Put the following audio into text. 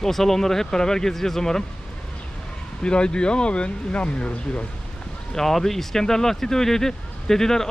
O salonları hep beraber gezeceğiz umarım. Bir ay diyor ama ben inanmıyorum bir ay. Ya abi İskender Lahti de öyleydi. Dediler.